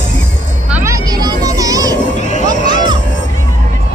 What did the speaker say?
मामा गिराना नहीं।